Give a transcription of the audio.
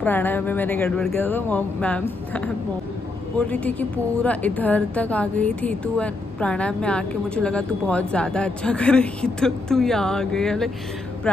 प्राणायाम में मैंने गड़बड़ किया था, मैम बोल रही थी कि पूरा इधर तक आ गई थी तू, प्राणायाम में आके मुझे लगा तू बहुत ज़्यादा अच्छा करेगी तो तू यहाँ आ गई है। लाइक।